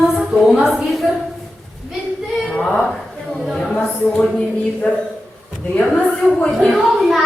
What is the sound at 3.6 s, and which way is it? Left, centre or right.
A woman's voice, centre.